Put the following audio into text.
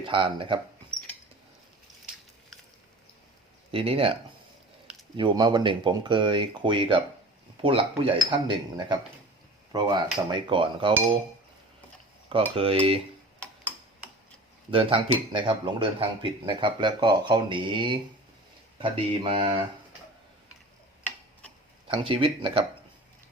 ทานนะครับ ทีนี้เนี่ยอยู่มาวันหนึ่งผมเคยคุยกับผู้หลักผู้ใหญ่ท่านหนึ่งนะครับ เพราะว่าสมัยก่อนเขา ก็เคย เดินทางผิดนะครับ หลงเดินทางผิดนะครับ แล้วก็เขาหนี คดีมา ทั้งชีวิตนะครับ